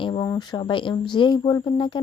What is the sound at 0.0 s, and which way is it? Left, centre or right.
Speech, centre.